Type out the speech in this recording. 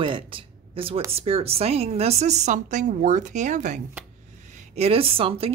it, is what Spirit's saying. This is something worth having. It is something.